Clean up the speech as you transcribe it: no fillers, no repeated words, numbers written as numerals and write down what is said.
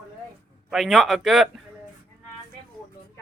ไปเนาะเอาเกิด นานๆได้มาอุดหนุน